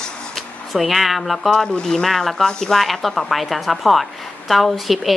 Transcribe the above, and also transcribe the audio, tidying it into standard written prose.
สวยงามแล้วก็ดูดีมาก แล้วก็คิดว่าแอปต่อๆไปจะ support เจ้าชิป